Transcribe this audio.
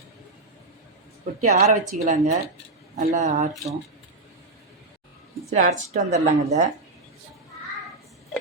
கொட்டி ஆற வச்சுக்கலாங்க. நல்லா ஆறட்டும். மிக்சியில் அரைச்சிட்டு வந்துடலாங்க இதை.